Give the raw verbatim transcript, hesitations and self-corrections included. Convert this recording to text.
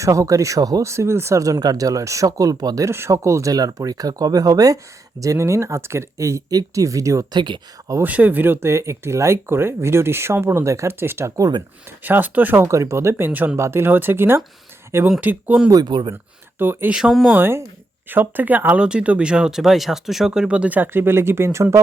সহকারী সহ civil surgeon কার্যালয়ের সকল পদের সকল জেলার পরীক্ষা কবে হবে জেনে নিন আজকের এই একটি ভিডিও থেকে। অবশ্যই ভিডিওতে একটি লাইক করে ভিডিওটি সম্পূর্ণ দেখার চেষ্টা করবেন। স্বাস্থ্য সহকারী পদে পেনশন বাতিল হয়েছে কিনা এবং ঠিক কোন বই পড়বেন। তো এই সময় সবথেকে আলোচিত বিষয় হচ্ছে, ভাই, স্বাস্থ্য সহকারী পদে চাকরি পেলে কি পেনশন পাবো?